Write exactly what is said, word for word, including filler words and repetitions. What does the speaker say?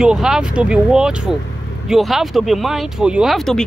You have to be watchful. You have to be mindful. You have to be.